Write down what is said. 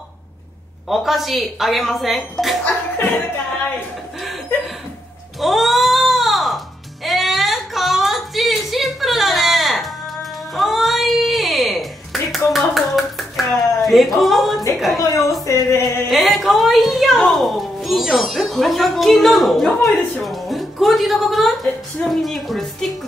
お菓子あげません？くれるかい。おー、かわちい。シンプルだね。かわいい。猫魔法使い。猫魔法使い。猫の妖精です。かわいいやん。いいじゃん。これ100均なの？やばいでしょ。クオリティ高くない？ちなみにこれスティック。